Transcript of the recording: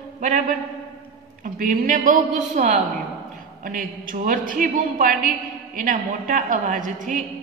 બરાબર? ભીમને બહુ ગુસ્સો આવ્યો અને જોરથી બૂમ પાડી એના મોટા અવાજથી.